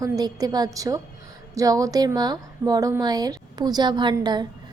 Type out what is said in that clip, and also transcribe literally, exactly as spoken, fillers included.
এখন দেখতে পাচ্ছ জগতের মা বড় মায়ের পূজা ভান্ডার।